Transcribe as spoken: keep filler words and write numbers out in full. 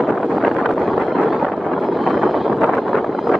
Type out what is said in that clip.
(no speech)